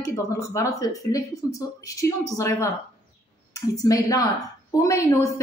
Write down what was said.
K-id-awḍen lexbarat fell-ak, keččini ur ten-teẓriḍ ara. Yettma yella umaynut.